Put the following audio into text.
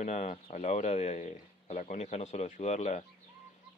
Buena a la hora de a la coneja no solo ayudarla.